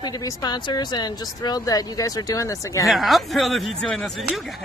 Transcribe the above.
To be sponsors and just thrilled that you guys are doing this again. Yeah, I'm thrilled to be doing this with you guys.